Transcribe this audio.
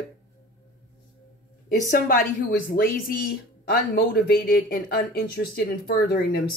Is somebody who is lazy, unmotivated, and uninterested in furthering themselves.